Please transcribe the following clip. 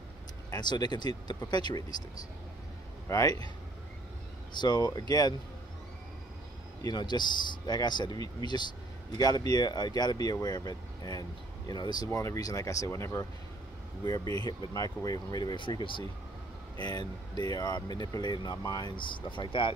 And so they continue to perpetuate these things, right? So again, you know, just like I said, we just, you gotta be aware of it. And you know, this is one of the reasons, like I said, whenever we're being hit with microwave and radio wave frequency, and they are manipulating our minds, stuff like that.